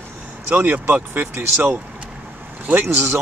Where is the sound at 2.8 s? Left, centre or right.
Right.